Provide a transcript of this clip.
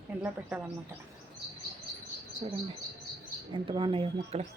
ఎండలో పెట్టాలన్నమాట. చూడండి ఎంత బాగున్నాయో మొక్కలు.